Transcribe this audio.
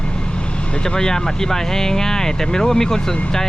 เดี๋ยวจะพยายามอธิบายให้ง่าย แต่ไม่รู้ว่ามีคนสนใจ